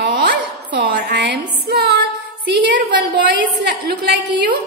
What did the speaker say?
Tall, for I am small. See here, one boy is look like you.